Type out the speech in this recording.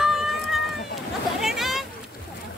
Rene.